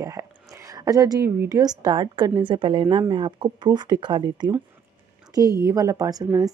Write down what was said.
है। अच्छा जी, video start करने से पहले ना मैं आपको प्रूफ दिखा देती हूँ कि ये वाला पार्सल मैंने।